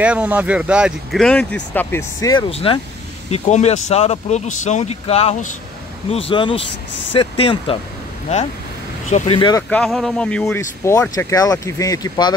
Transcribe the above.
Eram, na verdade, grandes tapeceiros, né? E começaram a produção de carros nos anos 70, né? Sua primeira carro era uma Miura Sport, aquela que vem equipada